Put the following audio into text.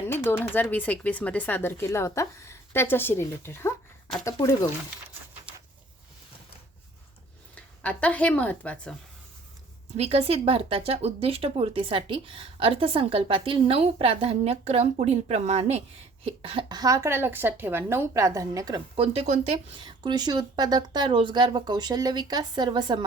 यांनी 2020-21मध्ये सादर केला होता, त्याच्याशी रिलेटेड. हां, आता पुढे बघू. आता हे महत्त्वाचं, विकसित भारताच्या उद्दिष्टपूर्तीसाठी अर्थसंकल्पातील 9 प्राधान्यक्रम पुढीलप्रमाणे. हा आकडा लक्षात ठेवा, 9 प्राधान्यक्रम कोणते कोणते? कृषी उत्पादकता, रोजगार व कौशल्य विकास, सर्वसमावेशक.